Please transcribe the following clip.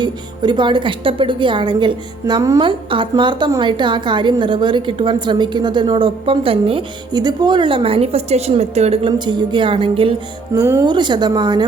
ഒരുപാട് കഷ്ടപ്പെടുകയാണെങ്കിൽ നമ്മൾ ആത്മാർത്ഥമായിട്ട് ആ കാര്യം നിറവേറി കിട്ടുവാൻ ശ്രമിക്കുന്നതിനോടൊപ്പം തന്നെ ഇതുപോലുള്ള മാനിഫെസ്റ്റേഷൻ മെത്തേഡുകളും ചെയ്യുകയാണെങ്കിൽ 100%